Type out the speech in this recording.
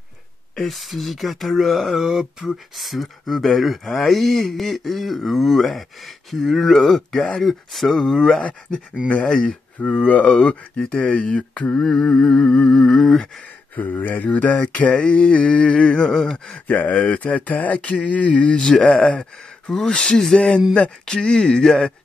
S 字型ロープ滑るハイウェイ、広がる空にナイフを置いてゆく。触れるだけの肩叩きじゃ不自然な気が。